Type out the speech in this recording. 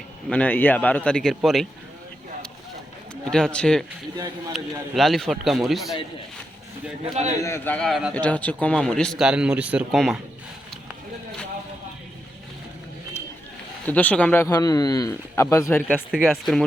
মানে 12 তারিখের পরে। এটা হচ্ছে লালি ফটকা মরিচ, এটা হচ্ছে কমা মরিচ, কারেন্ট মরিচের কমা। তো দর্শক, আমরা এখন আব্বাস ভাইয়ের কাছ থেকে আজকের।